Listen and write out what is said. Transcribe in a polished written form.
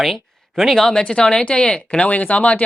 တယ်။ရူနီကမန်ချက်စတာယူနိုက်တက်ရဲ့ဂန္ထဝင်ကစားသမားတ